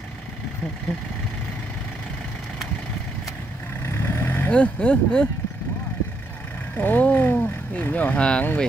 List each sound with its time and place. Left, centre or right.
3.8 s vehicle: left
4.5 s speech: centre
6.8 s speech: left